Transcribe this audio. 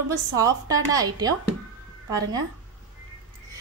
ரொம்ப சாஃப்டான ஐட்டம் பாருங்கள்.